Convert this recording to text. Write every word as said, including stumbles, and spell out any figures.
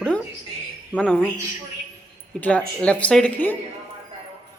ఇప్పుడు మనం ఇట్లా లెఫ్ట్ సైడ్కి.